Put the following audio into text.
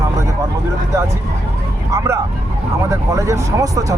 আমরা যে কর্মবিরতিতে আছি, আমরা আমাদের কলেজের সমস্ত ছাত্র।